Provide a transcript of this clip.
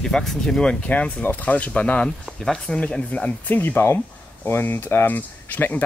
Die wachsen hier nur in Cairns, das sind australische Bananen. Die wachsen nämlich an diesem Zingibaum und schmecken